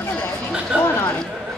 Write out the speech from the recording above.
On.